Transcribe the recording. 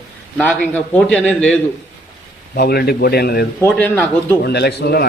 నాకు ఇంకా పోటీ అనేది లేదు. బాబురెడ్డికి పోటీ అనేది లేదు. పోటీ అనేది నాకు వద్దు. రెండు ఎలక్షన్లో.